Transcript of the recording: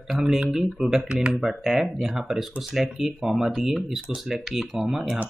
हम लेंगे। प्रोडक्ट लेने के बाद टैब, यहाँ पर इसको सिलेक्ट किए, कॉमा दिए, इसको सिलेक्ट किए, कॉमा, यहाँ।